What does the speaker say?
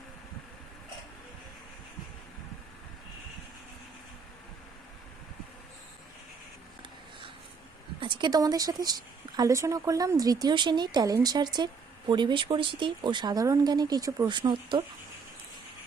আজকে তোমাদের সাথে আলোচনা করলাম দ্বিতীয় শ্রেণীর ট্যালেন্ট সার্চের পরিবেশ পরিচিতি ও সাধারণ জ্ঞানে কিছু প্রশ্ন উত্তর।